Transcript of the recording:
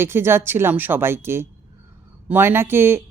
দেখে যাচ্ছিলাম সবাইকে। ময়নাকে।